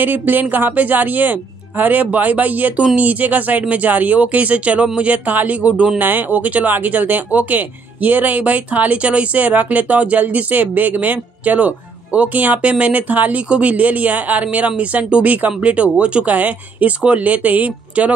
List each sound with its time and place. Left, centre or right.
0.0 s speech: right